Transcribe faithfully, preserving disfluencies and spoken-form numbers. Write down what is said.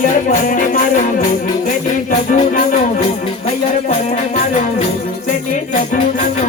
પરણે મારો બેની સગુણાનો, મૈયર પરણે મારો બેની સગુણાનો.